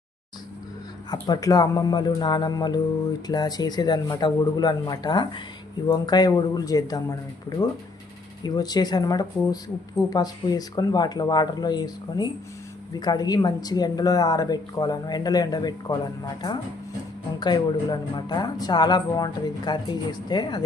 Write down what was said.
అప్పట్లో అమ్మమ్మలు నానమ్మలు ఇట్లా చేసేదన్నమాట ఒడుగులు అనమాట. ఈ వంకాయ ఒడుగులు చేద్దాం మనం ఇప్పుడు. ఇవి వచ్చేసి అనమాట కోసి ఉప్పు పసుపు వేసుకొని వాటిలో వాటర్లో వేసుకొని ఇవి కడిగి మంచిగా ఎండలో ఆరబెట్టుకోవాలను, ఎండలో ఎండబెట్టుకోవాలన్నమాట. వంకాయ ఒడుగులు అనమాట. చాలా బాగుంటుంది ఇది కర్రీ చేస్తే. అది.